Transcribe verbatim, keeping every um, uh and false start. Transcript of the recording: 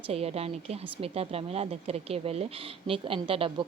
చేయడానికి హస్మిత ప్రమీల దగ్గరికి వెళ్ళి నీకు ఎంత డబ్బు.